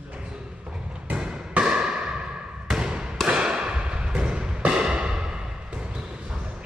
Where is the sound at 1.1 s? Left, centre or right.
Right.